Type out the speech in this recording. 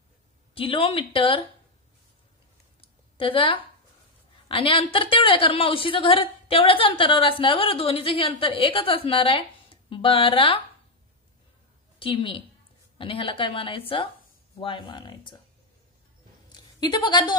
Kilometre त्याचा आणि अंतर तेवढं आहे, कारण मावशीचं घर तेवढ्याच अंतरावर असणार बरं, दोन्हीचं हे अंतर एकच असणार आहे, 12 किमी. आणि ह्याला काय मानायचं? वाय मानायचं. इथे बघा.